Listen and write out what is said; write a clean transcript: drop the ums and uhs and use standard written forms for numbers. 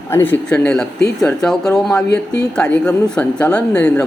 અને શિક્ષણને લગતી ચર્ચાઓ કરવામાં આવી હતી. કાર્યક્રમનું સંચાલન નરેન્દ્ર.